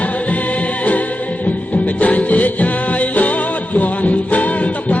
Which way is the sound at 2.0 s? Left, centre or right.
Left.